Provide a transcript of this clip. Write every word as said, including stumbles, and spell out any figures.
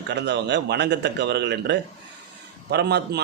கடந்தவங்க, வணங்கத்தக்கவர்கள் என்று பரமாத்மா.